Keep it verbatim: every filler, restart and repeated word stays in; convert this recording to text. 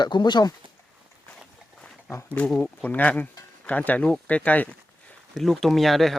คุณผู้ชม เอาดูผลงานการจ่ายลูกใกล้ๆ เป็นลูกตัวเมียด้วยครับ